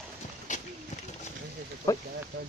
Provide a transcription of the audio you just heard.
Uy.